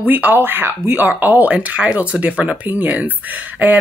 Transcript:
We are all entitled to different opinions. And